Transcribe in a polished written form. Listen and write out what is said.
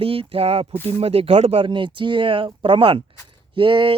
त्या फुटींमध्ये घड भरण्याची प्रमाण हे.